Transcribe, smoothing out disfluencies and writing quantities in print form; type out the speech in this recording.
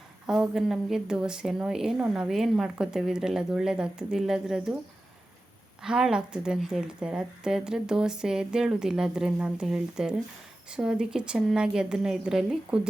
ಆವಾಗ ನಮಗೆ ದೋಸೆನೋ ಏನೋ ನಾವೇನು ಮಾಡ್ಕೋತೇವೆ ಇದರಲ್ಲಿ ಅದು ಒಳ್ಳೆಯದಾಗ್ತದೆ, ಇಲ್ಲಾಂದರೆ ಅದು ಹಾಳಾಗ್ತದೆ ಅಂತ ಹೇಳ್ತಾರೆ. ಅದಾದರೆ ದೋಸೆ ಎದ್ದೇಳುವುದಿಲ್ಲ ಅದರಿಂದ ಅಂತ ಹೇಳ್ತಾರೆ. ಸೊ ಅದಕ್ಕೆ ಚೆನ್ನಾಗಿ ಅದನ್ನು ಇದರಲ್ಲಿ.